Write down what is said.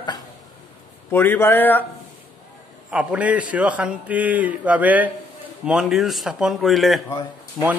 পৰিবাৰে আপুনি চিৰশান্তিৰ বাবে মন্দিৰ স্থাপন কৰিলে। হয়।